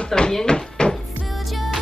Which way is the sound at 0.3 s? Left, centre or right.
Centre.